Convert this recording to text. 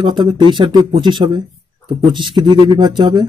কত হবে? 23 আর 2 25 হবে। তো 25 কি 2 দিয়ে বিভাজ্য হবে?